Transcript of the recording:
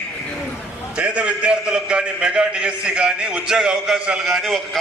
పేద విద్యార్థులకు కానీ మెగా డిఎస్సి కానీ ఉద్యోగ అవకాశాలు కానీ ఒక.